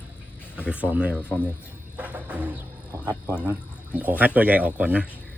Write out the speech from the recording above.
เอาไปฟอร์มเลยเอาไปฟอร์มเลย ขอคัดก่อนนะผมขอคัดตัวใหญ่ออกก่อนนะ